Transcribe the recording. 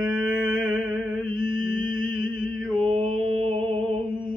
E, I, O,